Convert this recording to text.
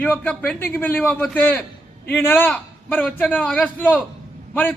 ఈ యొక్క pending bill ఇవ్వకపోతే ఈ నెల మరి వచ్చే నెల ఆగస్టులో మరి.